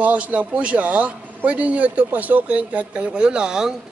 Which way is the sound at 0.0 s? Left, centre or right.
Centre.